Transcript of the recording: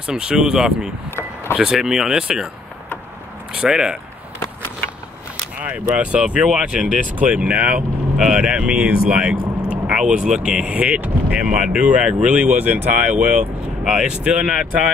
Some shoes off me, just hit me on Instagram. Say that. All right, bro. So if you're watching this clip now, that means like I was looking hit and my do-rag really wasn't tied well. It's still not tied.